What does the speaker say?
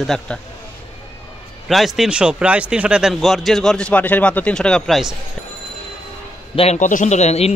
দাগটা। Price 300, price 300 টাকা। দেন gorgeous gorgeous পাটি শাড়ি মাত্র 300 টাকা প্রাইস। দেখেন কত সুন্দর, দেখেন।